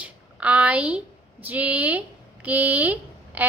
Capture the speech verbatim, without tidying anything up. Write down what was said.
I J K.